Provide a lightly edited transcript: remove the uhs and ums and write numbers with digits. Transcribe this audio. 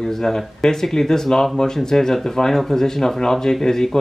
Use that. Basically, this law of motion says that the final position of an object is equal